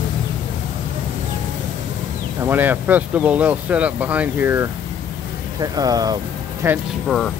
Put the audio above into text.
And when they have festival, they'll set up behind here tents for